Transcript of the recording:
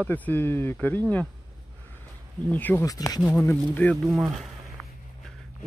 Ці коріння. І нічого страшного не буде, я думаю.